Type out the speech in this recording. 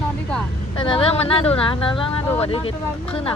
นอนดีกว่า แต่เนื้อเรื่องมันน่าดูนะเนื้อเรื่องน่าดูกว่าที่คิดคือหนัง